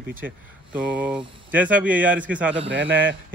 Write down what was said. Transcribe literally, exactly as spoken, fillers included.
पीछे। तो जैसा भी है यार, इसके साथ अब रहना है।